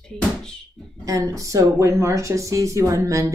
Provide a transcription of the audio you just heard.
Page. And so when Marsha sees you on Monday,